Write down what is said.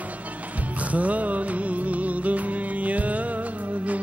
Kaldım yarım.